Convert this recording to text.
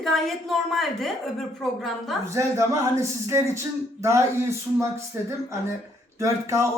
Gayet normaldi öbür programda. Güzeldi ama hani sizler için daha iyi sunmak istedim. Hani 4K.